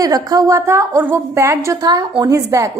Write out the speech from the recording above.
रखा हुआ था और वो बैग जो था on his back.